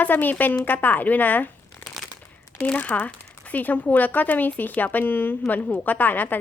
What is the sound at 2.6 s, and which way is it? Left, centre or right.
Speech, left.